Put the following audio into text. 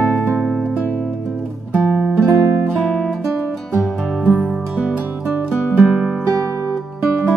(no speech)